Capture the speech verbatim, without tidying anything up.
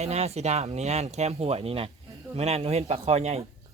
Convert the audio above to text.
หน้าสีดำนี่นั่นแคมห่วยนี่นะเมื่อนั้นหนูเห็นปลาคอใหญ่